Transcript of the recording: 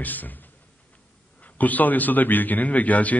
Kutsal yazıda bilginin ve gerçeğin